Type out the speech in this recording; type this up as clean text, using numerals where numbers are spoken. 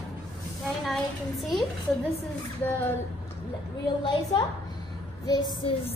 Okay, now you can see. So this is the real laser. This is